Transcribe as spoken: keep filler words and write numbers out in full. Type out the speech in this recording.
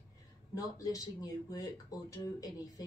Not letting you work or do anything.